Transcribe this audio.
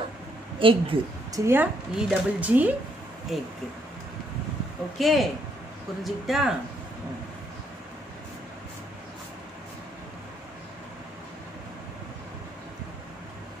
Egg, சரியா? EGG egg. Okay, புரிஞ்சுக்கிட்டா?